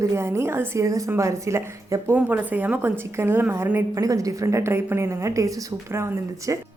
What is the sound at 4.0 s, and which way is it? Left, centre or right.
A woman's voice, right.